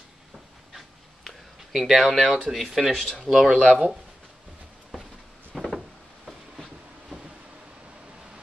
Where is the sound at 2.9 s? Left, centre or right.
Centre.